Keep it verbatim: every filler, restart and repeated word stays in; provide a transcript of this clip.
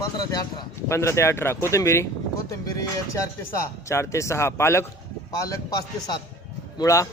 पंधरा ते अठरा. पंधरा ते अठरा. कोथिंबिरी? कोथिंबिरी चार ते सहा. चार ते सहा. पालक? पालक पाच ते सात. मुळा?